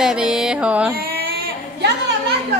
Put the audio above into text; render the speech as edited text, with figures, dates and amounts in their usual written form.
Le dijo. Ya no le hablas.